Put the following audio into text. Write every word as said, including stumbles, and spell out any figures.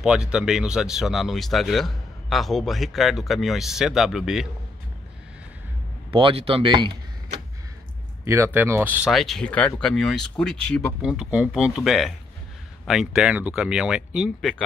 Pode também nos adicionar no Instagram, arroba Ricardo Caminhões C W B. Pode também ir até no nosso site, ricardo caminhões Curitiba ponto com ponto b r. A interna do caminhão é impecável.